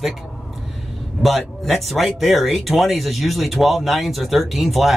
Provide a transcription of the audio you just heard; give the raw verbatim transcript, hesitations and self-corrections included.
But that's right there. eight twenties is usually twelve nines or thirteen flats.